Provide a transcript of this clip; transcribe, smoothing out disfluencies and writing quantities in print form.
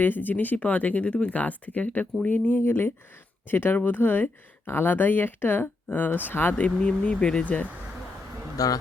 জিনিসই পাওয়া যায়, কিন্তু তুমি গাছ থেকে একটা কুড়িয়ে নিয়ে গেলে সেটার বোধহয় আলাদাই একটা স্বাদ এমনি এমনিই বেড়ে যায়। দাঁড়া।